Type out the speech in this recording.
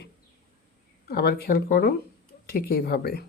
আবার খেয়াল করো, ঠিক এইভাবে।